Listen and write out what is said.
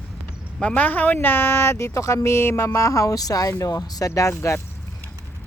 Mamahaw na. Dito kami mamahaw sa ano, sa dagat.